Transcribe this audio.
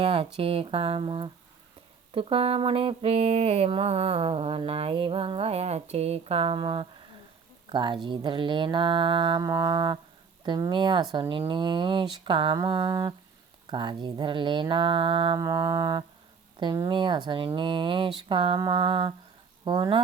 याचे काम. तुका म्हणे प्रेम नाही भंगायाचे काम. काजी धरले नाम तुम्ही असून निष्काम. काजी धरले नाम तुम्ही असून निष्काम. कोणा.